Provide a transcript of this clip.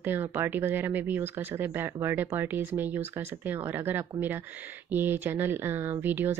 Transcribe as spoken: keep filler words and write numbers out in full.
हैं और पार्टी वगैरह में भी यूज़ कर सकते हैं, बर्थडे पार्टीज़ में यूज़ कर सकते हैं। और अगर आपको मेरा ये चैनल वीडियोज़।